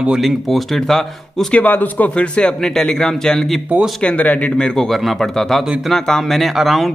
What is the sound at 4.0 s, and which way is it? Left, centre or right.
Speech, left.